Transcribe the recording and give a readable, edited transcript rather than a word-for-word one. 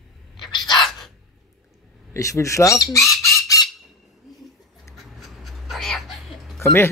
Ich will schlafen. Komm her.